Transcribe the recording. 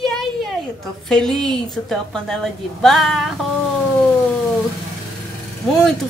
Ai, ai, eu tô feliz, eu tenho uma panela de barro. Muito